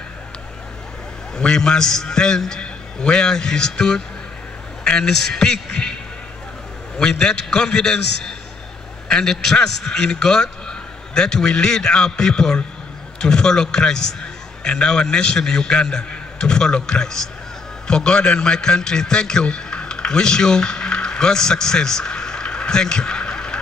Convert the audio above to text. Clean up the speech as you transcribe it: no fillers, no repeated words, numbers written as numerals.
We must stand where he stood and speak with that confidence and trust in God that will lead our people to follow Christ and our nation, Uganda, to follow Christ. For God and my country, thank you. Wish you God's success. Thank you.